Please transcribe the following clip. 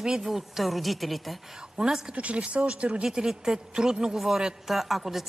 Би идва от родителите. У нас като че ли все още родителите трудно говорят, ако децата